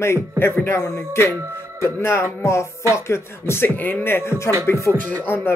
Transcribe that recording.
Mate every now and again. But now, motherfucker, I'm sitting there trying to be focused on the